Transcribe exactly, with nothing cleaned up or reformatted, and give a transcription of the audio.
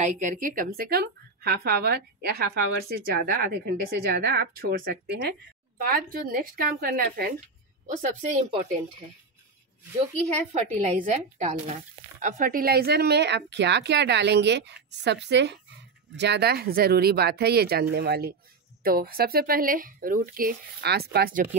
करके कम से कम half hour या हाफ आवर से ज़्यादा, आधे घंटे से ज़्यादा आप छोड़ सकते हैं। बाद जो नेक्स्ट काम करना है फ्रेंड, वो सबसे इम्पोर्टेंट है, जो कि है फर्टिलाइज़र डालना। अब फर्टिलाइज़र में आप क्या क्या डालेंगे, सबसे ज़्यादा ज़रूरी बात है ये जानने वाली। तो सबसे पहले रूट के आसपास जो कि।